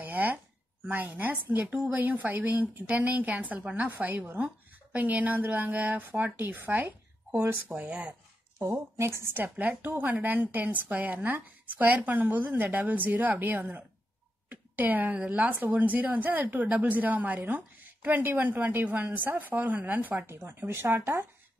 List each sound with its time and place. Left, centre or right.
0.0 s a sound: right
0.8 s a woman's voice: right
8.9 s a woman's voice: right
20.2 s speech: right